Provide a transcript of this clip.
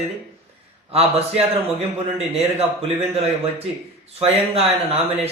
ఆ బస్సు యాత్ర ముగింపు నుండి నేరుగా పులివెందుల వచ్చి స్వయంగా ఆయన నామినేషన్.